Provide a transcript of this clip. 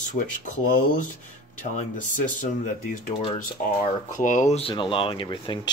Switch closed, telling the system that these doors are closed and allowing everything.